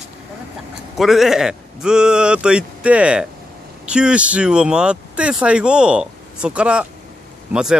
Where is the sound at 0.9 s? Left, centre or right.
Centre.